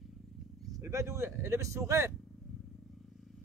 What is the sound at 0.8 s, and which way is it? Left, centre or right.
Speech, right.